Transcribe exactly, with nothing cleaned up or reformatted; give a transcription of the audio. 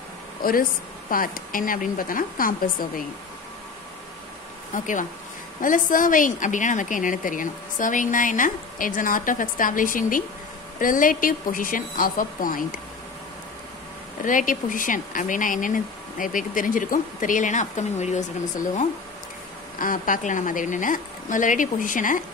ஒரு பார்ட் என்ன அப்படின்னு பார்த்தோன்னா காம்பஸ் சர்வேயிங். ஓகேவா? முதல்ல சர்வேயிங் அப்படின்னா நமக்கு என்னென்னு தெரியணும். சர்வேயிங்னா என்ன? It's an art of establishing the relative position of a point. Relative position அப்படின்னா என்னென்னு நிறைய பேருக்கு தெரிஞ்சிருக்கும். தெரியலைன்னா அப்கமிங் வீடியோஸ் நம்ம சொல்லுவோம், பார்க்கலாம் நம்ம அதை என்னென்னு. முதல்ல ரிலேட்டிவ் பொசிஷனை.